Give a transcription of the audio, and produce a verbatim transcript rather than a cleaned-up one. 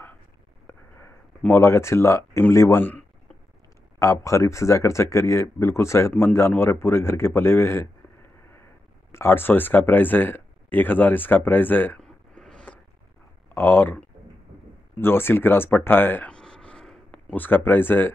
मौला का चिल्ला इमली वन, आप करीब से जाकर चेक करिए, बिल्कुल सेहतमंद जानवर है, पूरे घर के पले हुए है। आठ सौ इसका प्राइस है, एक हज़ार इसका प्राइस है। और जो असील क्रास पट्टा है उसका प्राइस है।